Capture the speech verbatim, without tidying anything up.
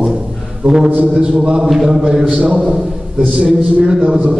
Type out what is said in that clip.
The Lord said, this will not be done by yourself. The same Spirit that was upon